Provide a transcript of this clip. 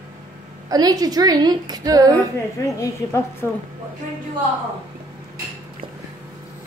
I need your drink, though. Oh, drink, use your bottle. What drink do you want?